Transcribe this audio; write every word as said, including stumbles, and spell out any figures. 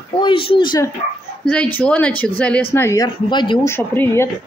Ой, Жужа, зайчоночек залез наверх. Бадюша, привет.